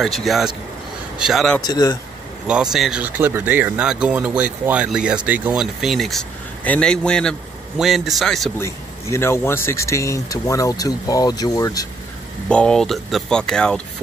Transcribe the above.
All right, you guys, shout out to the Los Angeles Clippers. They are not going away quietly as they go into Phoenix, and they win decisively. You know, 116-102. Paul George balled the fuck out.